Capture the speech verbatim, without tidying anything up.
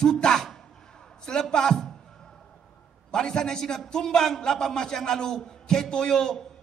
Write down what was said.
Juta. Selepas Barisan Nasional tumbang lapan Mac yang lalu, Khir Toyo.